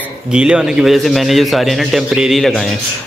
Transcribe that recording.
गीले होने की वजह से मैंने जो सारे ना टेम्परेरी लगाए हैं।